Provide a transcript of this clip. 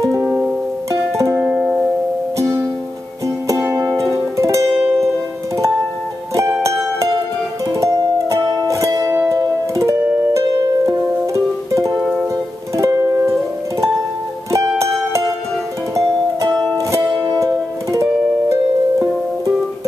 (no speech)